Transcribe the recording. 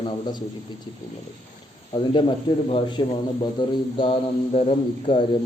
അവിടെ സൂചിപ്പിച്ചിട്ടുള്ളത്. അതിന്റെ മറ്റൊരു ഭാഷ്യമാണ് ബദർ യുദ്ധാനന്തരം ഇക്കാര്യം.